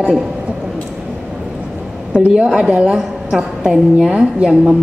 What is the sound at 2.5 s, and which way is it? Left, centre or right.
A woman's voice, centre.